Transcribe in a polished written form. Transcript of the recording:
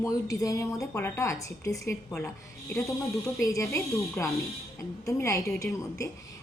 ময়ূর ডিজাইনের মধ্যে পলাটা আছে, ব্রেসলেট পলা। এটা তোমরা দুটো পেয়ে যাবে 2 গ্রামে, একদমই লাইট ওয়েটের মধ্যে।